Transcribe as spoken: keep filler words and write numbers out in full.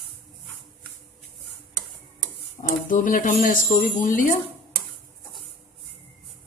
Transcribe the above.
और दो मिनट हमने इसको भी भून लिया।